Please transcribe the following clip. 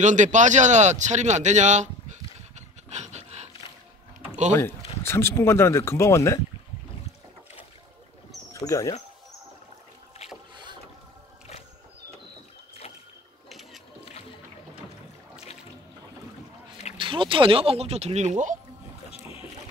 이런데 빠지 하나 차리면 안 되냐? 어? 아니 30분 간다는데 금방 왔네? 저기 아니야? 트로트 아니야? 방금 저 들리는 거?